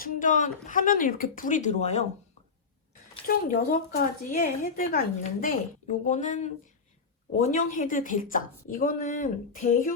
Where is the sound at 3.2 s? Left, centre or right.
Left.